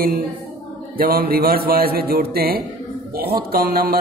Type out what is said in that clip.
जब हम reverse bias में जोड़ते हैं बहुत कम नंबर।